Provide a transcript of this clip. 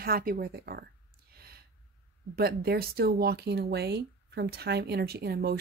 Happy where they are. But they're still walking away from time, energy, and emotion.